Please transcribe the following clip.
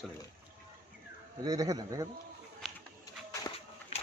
চলে যাবে। রেখে দেন, রেখে দেন।